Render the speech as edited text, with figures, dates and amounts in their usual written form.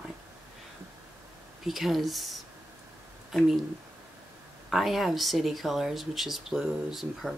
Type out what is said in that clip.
Because, I mean, I have city colors, which is blues and purple.